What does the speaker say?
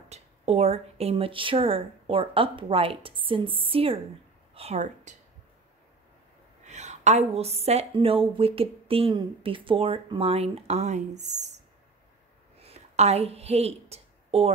Or a mature or upright, sincere heart. I will set no wicked thing before mine eyes. I hate or